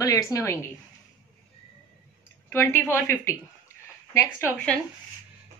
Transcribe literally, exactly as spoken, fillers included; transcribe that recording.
Eights में होंगी। Twenty four fifty. Next option.